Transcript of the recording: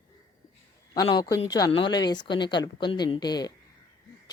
మనం కొంచెం అన్నంలో వేసుకొని కలుపుకొని తింటే.